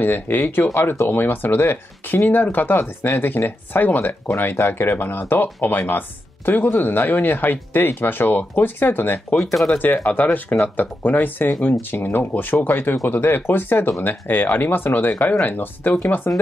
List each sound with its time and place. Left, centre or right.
0.0 s speech: left
9.4 s speech: centre
9.7 s speech: left